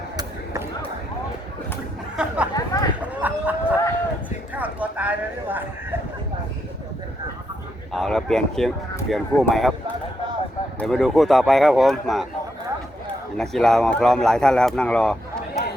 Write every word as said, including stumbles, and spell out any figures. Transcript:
เอาแล้วเปลี่ยนเคียงเปลี่ยนคู่ใหม่ครับ เดี๋ยวมาดูคู่ต่อไปครับผมมา นักกีฬามาพร้อมหลายท่านแล้วครับนั่งรอ